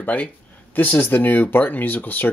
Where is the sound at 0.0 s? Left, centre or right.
Left.